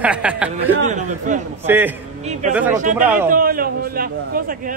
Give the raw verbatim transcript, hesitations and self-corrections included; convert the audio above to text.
Pero en Argentina no me enfermo. Sí, estás Y pero porque ya acostumbrado. Tenés todas las cosas que.